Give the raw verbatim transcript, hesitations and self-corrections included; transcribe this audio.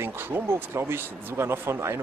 Den Chromebooks, glaube ich, sogar noch von einem.